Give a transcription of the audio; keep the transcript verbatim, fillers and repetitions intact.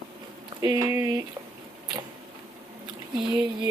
E- yeah.